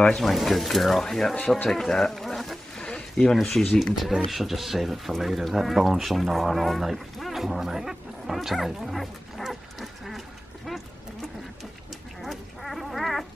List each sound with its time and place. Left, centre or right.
0.2 s speech: centre
2.8 s a sound: centre
3.2 s speech: centre
3.8 s speech: centre
12.2 s duck: centre